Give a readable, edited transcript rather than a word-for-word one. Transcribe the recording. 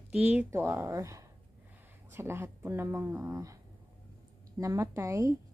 To our sa lahat po ng mga namatay.